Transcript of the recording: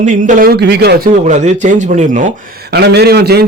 வந்து இந்த அளவுக்கு வீக்காக வச்சுக்க கூடாது, சேஞ்ச் பண்ணிடணும். ஆனால் மேரி அவன் சேஞ்ச்.